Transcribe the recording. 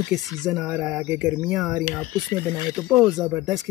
के सीज़न आ रहा है, आगे गर्मियाँ आ रही हैं, आप उसमें बनाएं तो बहुत ज़बरदस्त।